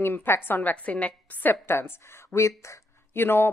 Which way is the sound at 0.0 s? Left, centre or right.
Left.